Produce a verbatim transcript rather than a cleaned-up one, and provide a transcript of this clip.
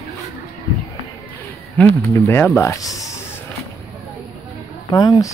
Hmm, yung bayabas. Pang.